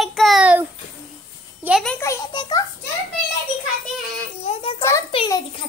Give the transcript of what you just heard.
देखो, ये देखो, ये देखो, चलो पेड़ दिखाते हैं। ये देखो, चलो पेड़ दिखाते।